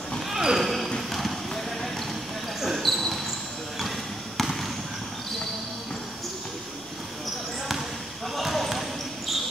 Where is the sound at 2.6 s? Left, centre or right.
Centre.